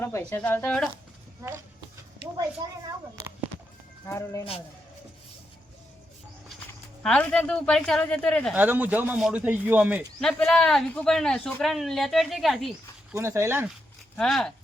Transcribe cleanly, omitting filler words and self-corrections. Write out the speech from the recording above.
પૈસા તો આવતા હેડો. હું પૈસા લઈને આવું. સારું, લઈને આવતા. સારું, તને તું પરીક્ષા આલવા જતો રહેતા. હા, તો હું જાઉં, માં મોડું થઈ ગયું અમે. ના, પેલા વિકુભાઈ છોકરાને લેતો હેડજે ક્યાંથી. કોને, સૈલાન? હા.